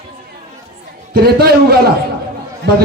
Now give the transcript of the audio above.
त्रेतायुगाला.